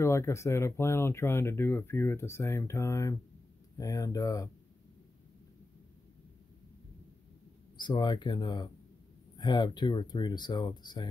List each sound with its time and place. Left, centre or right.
0.0 s speech: centre
7.7 s speech: centre